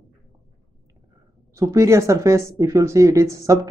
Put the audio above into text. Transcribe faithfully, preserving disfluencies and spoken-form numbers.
Superior surface, if you will see, it is sub.